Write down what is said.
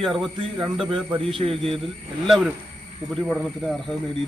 62 പേർ പരീക്ഷ എഴുതിയതിൽ എല്ലാവരും ഉപരിപഠനത്തിന് അർഹത നേടി.